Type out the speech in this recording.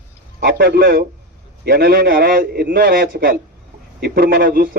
అప్పట్లో ఎనలేని ఎన్నో అరాచకాలు ఇప్పుడు మనం చూస్తున్నాం.